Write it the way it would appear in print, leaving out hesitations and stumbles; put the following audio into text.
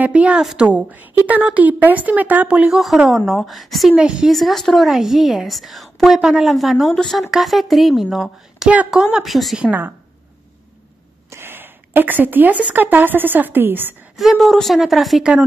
Συνέπεια αυτού ήταν ότι υπέστη μετά από λίγο χρόνο συνεχείς γαστρορραγίες που επαναλαμβανόντουσαν κάθε τρίμηνο και ακόμα πιο συχνά. Εξαιτίας της κατάστασης αυτής δεν μπορούσε να τραφεί κανονικά.